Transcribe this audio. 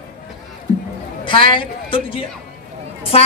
ខែទុតិយ។